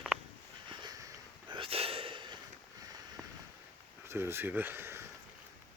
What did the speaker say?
Evet. Gördüğünüz gibi.